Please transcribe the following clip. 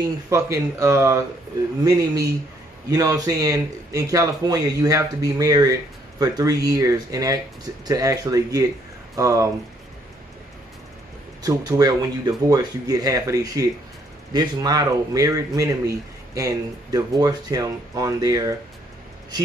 Fucking mini-me, you know what I'm saying? In California, you have to be married for 3 years and to actually get to where when you divorce, you get half of this shit. This model married Minimi and divorced him on their. She